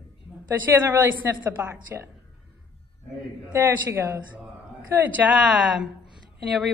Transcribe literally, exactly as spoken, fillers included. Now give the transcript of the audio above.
But she hasn't really sniffed the box yet. There you go. There she goes. All right. Good job. And you'll be